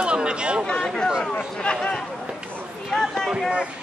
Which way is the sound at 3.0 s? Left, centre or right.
Centre.